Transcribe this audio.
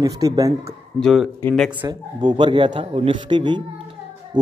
Nifty bank जो index है वो ऊपर गया था और निफ्टी भी।